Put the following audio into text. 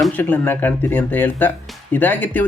ಅಂಶಗಳನ್ನು ಕಾಣ್ತೀರಿ ಅಂತ ಹೇಳ್ತಾ ಇದಾಗಿತ್ತು.